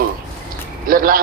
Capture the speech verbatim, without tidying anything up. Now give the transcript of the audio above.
เลขล่าง